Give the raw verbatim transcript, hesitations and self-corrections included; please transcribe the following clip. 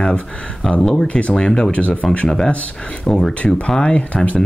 Have uh, lowercase lambda, which is a function of s, over two pi times the